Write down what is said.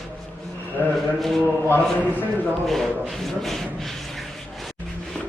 Evet, ben o arabaya girseydim daha kolaydı aslında.